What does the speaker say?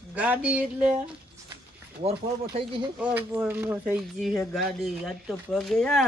ગાડી એટલે ઓરફોર થઈ ગઈ છે. ઓર થઈ ગઈ છે ગાડી. આજ તો પગે.